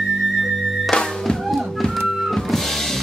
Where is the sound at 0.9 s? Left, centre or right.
Centre.